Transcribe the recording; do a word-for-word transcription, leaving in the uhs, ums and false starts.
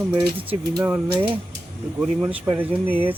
মেরে দিচ্ছে বিনা অন্যায়ে। গরিব মানুষ পেটের জন্য এ।